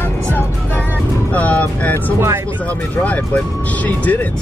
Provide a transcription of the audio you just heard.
And someone was supposed to help me drive, but she didn't.